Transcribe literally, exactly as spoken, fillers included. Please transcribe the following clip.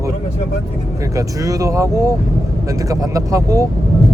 그러면 시간 빨리 뛰겠네. 그러니까 주유도 하고 렌트카 반납하고.